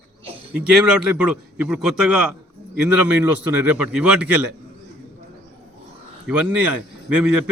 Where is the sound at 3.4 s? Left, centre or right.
Right.